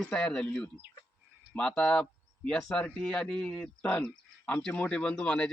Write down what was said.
तयार झालेली होती. मग आता SRT आणि तण आमचे मोठे बंधू म्हणायचे.